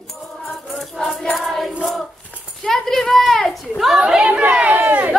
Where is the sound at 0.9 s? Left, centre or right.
Centre.